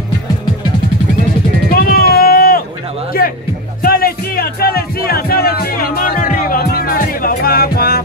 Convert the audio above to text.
¿Cómo? ¿Qué? Sale, sale, sale, mano arriba, mano arriba. Guau, guau.